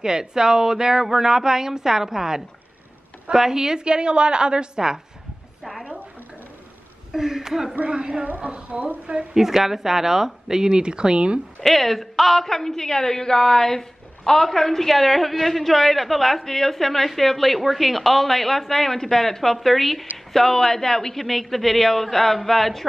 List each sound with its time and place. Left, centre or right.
0.0 s a woman's voice: centre
5.6 s a sound: centre
7.1 s speech: centre
7.9 s a woman's voice: right
8.6 s speech: right
9.3 s speech: centre; by 11.4 s right
11.6 s a woman's voice: centre